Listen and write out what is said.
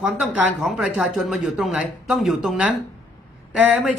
ความต้องการของประชาชนมาอยู่ตรงไหน ต้องอยู่ตรงนั้น แต่ไม่